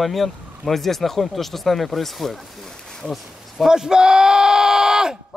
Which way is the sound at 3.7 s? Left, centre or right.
Centre.